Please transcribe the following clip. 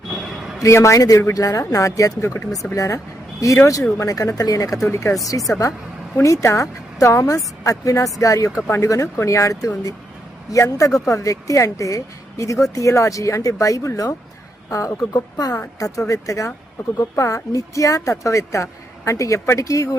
ప్రియమైన దేవుడి బిడ్డలారా, నా ఆధ్యాత్మిక కుటుంబ సభ్యులారా, ఈరోజు మన కన్నతల్లి అయిన కథోలిక శ్రీ సభ పునీత థామస్ అక్వినాస్ గారి యొక్క పండుగను కొనియాడుతూ ఉంది. ఎంత గొప్ప వ్యక్తి అంటే, ఇదిగో థియలాజీ అంటే బైబిల్లో ఒక గొప్ప తత్వవేత్తగా, ఒక గొప్ప నిత్య తత్వవేత్త అంటే ఎప్పటికీ.